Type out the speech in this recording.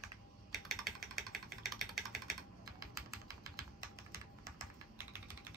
(no speech)